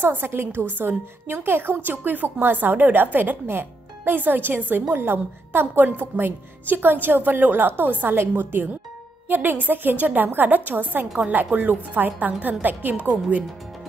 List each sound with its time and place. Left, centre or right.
0.0 s a woman's voice: right